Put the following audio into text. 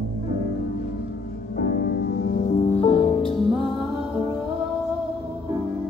Tomorrow.